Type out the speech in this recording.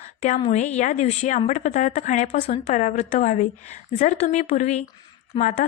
त्यामुळे या दिवशी आंबट पदार्थ खाण्यापासून परावृत्त व्हावे. जर तुम्ही पूर्वी माता